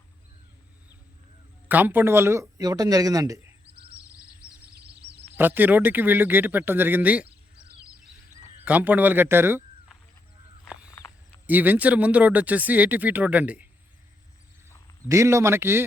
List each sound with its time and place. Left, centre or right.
1.6 s speech: centre
5.0 s a sound: right
5.4 s speech: centre
8.6 s a man's voice: centre
10.7 s a sound: centre
11.4 s speech: centre
15.0 s speech: centre